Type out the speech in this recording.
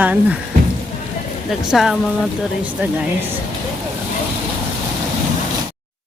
Dagsa ang mga turista, guys.